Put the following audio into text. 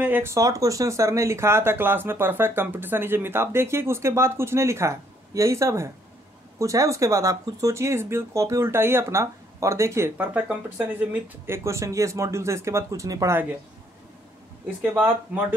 एक short question sir ने लिखाया था क्लास में, perfect competition is a myth. आप देखिए कि उसके बाद कुछ नहीं लिखा है, यही सब है, कुछ है उसके बाद? आप खुद सोचिए, इस कॉपी उल्टाइए अपना और देखिए, perfect competition is a myth, एक क्वेश्चन ये इस मॉड्यूल से, इसके बाद कुछ नहीं पढ़ाया गया। इसके बाद मॉड्यूल।